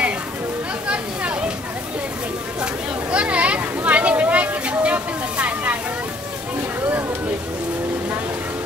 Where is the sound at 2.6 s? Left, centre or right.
Right.